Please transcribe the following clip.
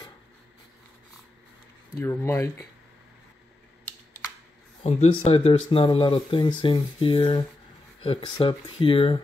Your mic. On this side, there's not a lot of things in here except here.